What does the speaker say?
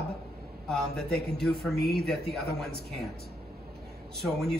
That they can do for me that the other ones can't. So when you